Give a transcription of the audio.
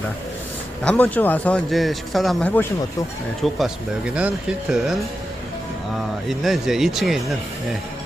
한 번쯤 와서 이제 식사를 한번 해보시는 것도 좋을 것 같습니다. 여기는 힐튼 있는 이제 2층에 있는.